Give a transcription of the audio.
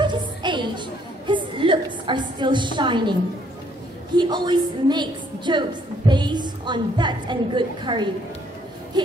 His age, his looks are still shining. He always makes jokes based on bad and good curry. He